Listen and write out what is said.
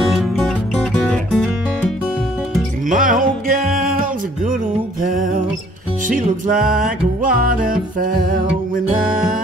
Yeah. My old gal's a good old pal. She looks like a waterfowl when I